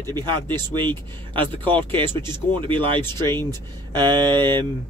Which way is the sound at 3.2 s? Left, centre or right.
Centre.